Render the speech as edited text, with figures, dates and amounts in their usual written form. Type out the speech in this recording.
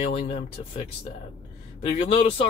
Mailing them to fix that. But if you'll notice